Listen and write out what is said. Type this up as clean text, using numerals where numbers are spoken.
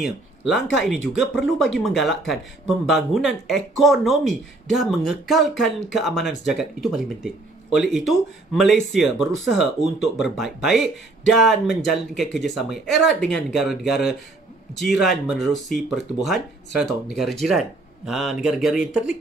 Langkah ini juga perlu bagi menggalakkan pembangunan ekonomi dan mengekalkan keamanan sejagat. Itu paling penting. Oleh itu, Malaysia berusaha untuk berbaik-baik dan menjalinkan kerjasama yang erat dengan negara-negara jiran menerusi pertubuhan serantau. Negara jiran. Ha, negara-negara yang terdekat.